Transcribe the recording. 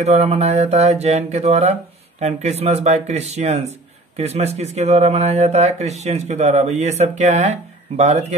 द्वारा मनाया जाता है? जैन के द्वारा। And Christmas by Christians, Christmas किसके द्वारा मनाया जाता है? क्रिश्चियंस के द्वारा। ये सब क्या है? भारत के।